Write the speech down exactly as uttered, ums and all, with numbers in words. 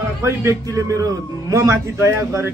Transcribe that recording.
कोही व्यक्तिले मेरो म माथि दया गरे।